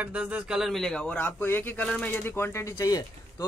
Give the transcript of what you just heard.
10-10 colour मिलेगा। और आपको एक ही कलर में यदि क्वांटिटी चाहिए तो।